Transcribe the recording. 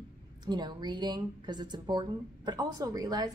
You know, reading, because it's important, but also realizing